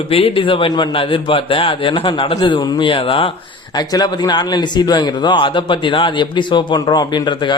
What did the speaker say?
பெரிய டிசப்பாயின்மெண்ட் நான் எதிர்பார்த்தேன். அது என்ன நடந்தது உண்மையாக தான். ஆக்சுவலாக பார்த்தீங்கன்னா ஆன்லைனில் சீட் வாங்கியிருந்தோம். அதை பற்றி தான், அது எப்படி ஷோ பண்ணுறோம் அப்படின்றதுக்காக.